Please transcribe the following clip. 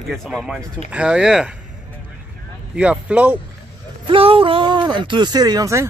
Get some of mine too. Hell yeah. You got float, float on into the city, you know what I'm saying?